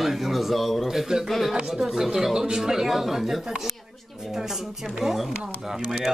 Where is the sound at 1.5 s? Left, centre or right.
Centre.